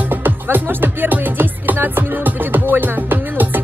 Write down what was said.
Возможно, первые 10-15 минут будет больно, не минут,